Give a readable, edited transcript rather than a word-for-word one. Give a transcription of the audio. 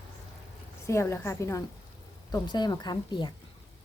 เสียบแล้วค่ะพี่น้อง ต้มใส่มะขามเปียก